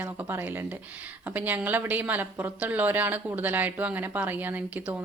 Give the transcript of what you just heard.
എന്നൊക്കെ പറയലുണ്ട്. അപ്പം ഞങ്ങളവിടെ ഈ മലപ്പുറത്തുള്ളവരാണ് കൂടുതലായിട്ടും അങ്ങനെ പറയുകയെന്ന് എനിക്ക് തോന്നുന്നത്.